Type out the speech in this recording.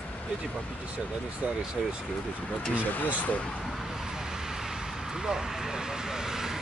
Эти по 50, они старые советские, вот эти по 50, это 100. Да.